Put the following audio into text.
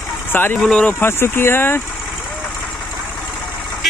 सारी बोलेरो फंस चुकी है।